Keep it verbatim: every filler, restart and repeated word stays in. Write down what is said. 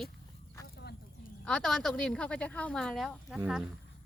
อ๋อตะวันตกดินเขาก็จะเข้ามาแล้วนะคะ อืม